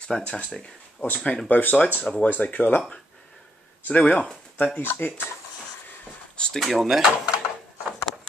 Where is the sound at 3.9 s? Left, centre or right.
Left.